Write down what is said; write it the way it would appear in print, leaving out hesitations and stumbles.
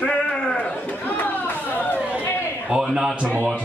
Oh, not to.